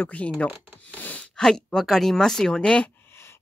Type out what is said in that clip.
食品の。はい、わかりますよね。